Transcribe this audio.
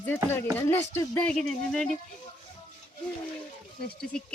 ನೋಡಿ, ನನ್ನಷ್ಟು ಉದ್ದಾಗಿದೆ ನೋಡಿ, ಎಷ್ಟು ಚಿಕ್ಕ.